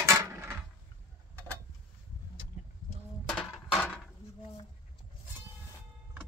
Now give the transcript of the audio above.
(no speech)